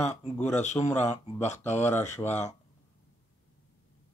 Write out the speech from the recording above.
ګوره څومره بختوره شوه.